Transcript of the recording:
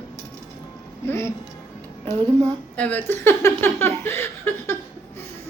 Öldü mü? Evet.